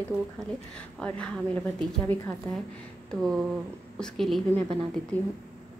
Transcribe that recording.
तो वो खा ले। और हाँ, मेरा भतीजा भी खाता है तो उसके लिए भी मैं बना देती हूँ।